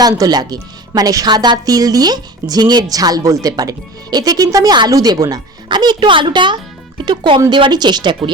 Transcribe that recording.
দুর্দান্ত লাগে, মানে সাদা তিল দিয়ে ঝিঙের ঝাল বলতে পারেন। এতে কিন্তু আমি আলু দেব না, আমি একটু আলুটা একটু কম দেওয়ারই চেষ্টা করি।